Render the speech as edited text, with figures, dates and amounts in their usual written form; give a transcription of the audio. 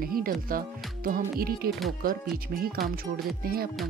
नहीं डलता तो हम इरिटेट होकर बीच में ही काम छोड़ देते हैं, अपना।